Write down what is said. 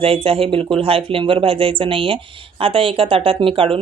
भाजायचं आहे, बिलकुल हाय फ्लेमवर भाजायचं नाही आहे. आता एका ताटात मी काढून.